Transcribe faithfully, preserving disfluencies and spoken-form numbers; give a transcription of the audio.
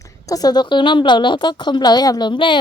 Có sự tôi cứ năm lầu là có không lầu làm lầm leo.